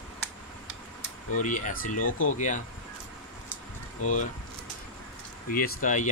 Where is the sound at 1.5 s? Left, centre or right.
Left.